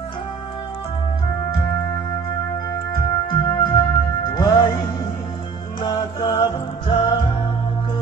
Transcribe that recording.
Duwai na ka bynta.